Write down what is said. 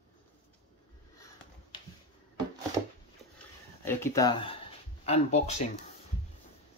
Ayo kita unboxing.